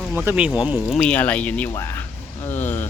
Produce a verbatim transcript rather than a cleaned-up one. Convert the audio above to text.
มันก็มีหัวหมูมีอะไรอยู่นี่หว่า เออ